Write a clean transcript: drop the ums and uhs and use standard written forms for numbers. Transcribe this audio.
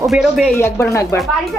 ও বেরোবে এই একবার না একবার।